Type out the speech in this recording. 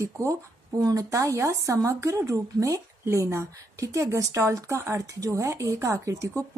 को पूर्णता या समग्र रूप में लेना। ठीक है, गेस्टाल्ट का अर्थ जो है एक आकृति को